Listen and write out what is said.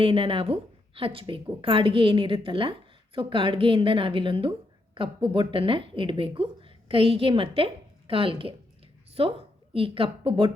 ನಾವು ಹಚ್ಚಬೇಕು. ಕಾಡಿಗೆ ಏನಿರುತ್ತಲ್ಲ, ಸೊ ಕಾಡಿಗೆಯಿಂದ ನಾವಿಲ್ಲೊಂದು ಕಪ್ಪು ಬೊಟ್ಟನ್ನು ಇಡಬೇಕು ಕೈಗೆ ಮತ್ತು ಕಾಲಿಗೆ. ಸೊ ಈ ಕಪ್ಪು ಬೊಟ್ಟು.